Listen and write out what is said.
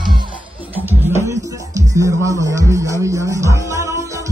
¿Ya viste? Sí, hermano, ya vi, ya vi, ya vi.